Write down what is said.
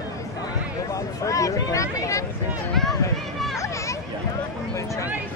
So beautiful.